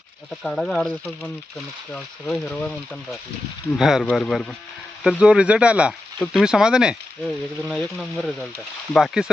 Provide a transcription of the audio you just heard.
आता काढायचा 8 दिवसात, पण कमीत कमी सगळं हिरवं म्हणताना राहते. बर बर बर बर तर जो रिझल्ट आला तर तुम्ही समाधान आहे? एकदम एक नंबर रिझल्ट आहे. बाकी.